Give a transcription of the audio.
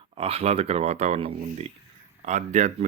ఆహ్లాదకర వాతావరణం ఉంది. ఆధ్యాత్మిక.